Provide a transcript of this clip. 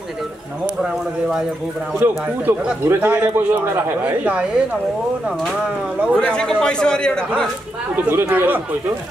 नमो ब्राह्मण देवाय गो ब्राह्मण नमो नमः। पैसो।